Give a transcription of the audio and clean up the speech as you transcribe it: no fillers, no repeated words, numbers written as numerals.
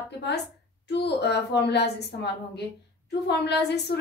आपके पास to formulas इस्तेमाल होंगे। टू फार्मूलाज इस।